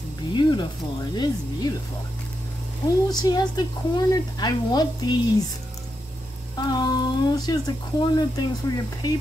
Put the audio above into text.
Beautiful. It is beautiful. Oh, she has the corner. I want these. Oh, she has the corner things for your paper.